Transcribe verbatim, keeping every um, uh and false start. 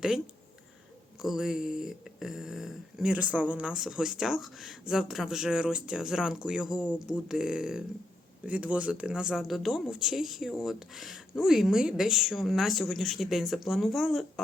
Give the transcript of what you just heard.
День, коли е, Мирослав у нас в гостях. Завтра вже Ростя зранку його буде відвозити назад додому в Чехію. От. Ну і ми дещо на сьогоднішній день запланували.